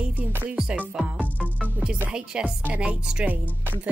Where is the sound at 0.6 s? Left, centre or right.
Centre.